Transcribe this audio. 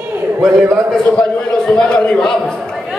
Pues levante su pañuelo, su mano arriba, vamos.